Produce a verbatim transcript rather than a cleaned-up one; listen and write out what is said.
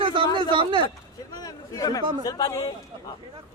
सामने सामने। शिल्पा जी।